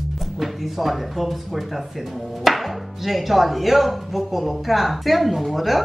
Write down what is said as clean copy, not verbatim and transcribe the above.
Enquanto isso, olha, vamos cortar cenoura. Gente, olha, eu vou colocar cenoura.